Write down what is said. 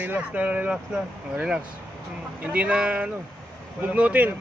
Relax na, relax na. Oh, relax. Hindi na ano, bugnutin.